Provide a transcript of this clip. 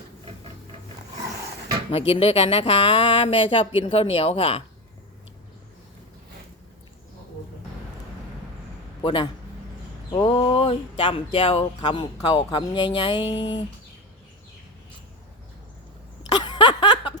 มากินด้วยกันนะคะ แม่ชอบกินข้าวเหนียวค่ะ พูดนะ โอ้ย จ้ำแจ่ว คำ ข้าวคำใหญ่ๆ